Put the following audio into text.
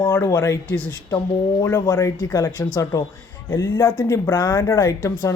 Varieties, ഇഷ്ടംപോലെ variety collections ആട്ടോ. എല്ലാത്തിന്റെയും ബ്രാൻഡഡ് ഐറ്റംസാണ്.